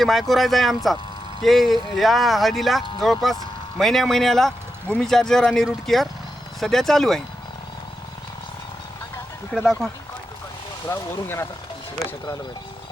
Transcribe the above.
मायक्रोराईज आहे आमचा, ते या हळदीला जवळपास महिन्या महिन्याला भूमी चार्जर आणि रूट केअर सध्या चालू आहे. इकडे दाखवा. थोडा वरून घ्या ना, सगळं क्षेत्र आलं पाहिजे.